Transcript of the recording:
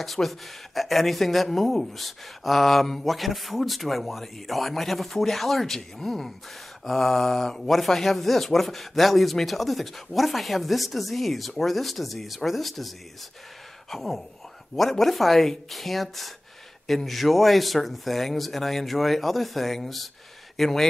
With anything that moves? What kind of foods do I want to eat? Oh, I might have a food allergy. What if I have this? What if that leads me to other things? What if I have this disease or this disease or this disease? Oh, what if I can't enjoy certain things and I enjoy other things in ways